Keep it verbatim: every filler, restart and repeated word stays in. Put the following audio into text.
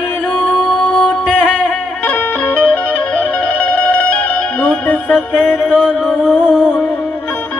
लूट है, लूट सके तो लूट।